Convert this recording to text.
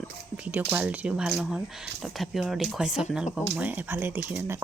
Video কোৱালিটিও ভাল নহ'ল, তথাপিও আৰু দেখুৱাইছোঁ আপোনালোকক মই। এফালে দেখিছে।